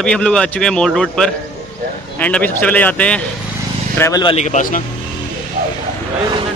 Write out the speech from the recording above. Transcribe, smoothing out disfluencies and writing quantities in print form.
अभी हम लोग आ चुके हैं मॉल रोड पर एंड अभी सबसे पहले जाते हैं ट्रैवल वाले के पास ना।